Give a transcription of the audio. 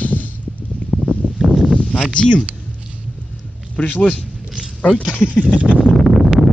Один. Пришлось. Ой.